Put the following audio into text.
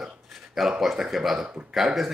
Ela pode estar quebrada por cargas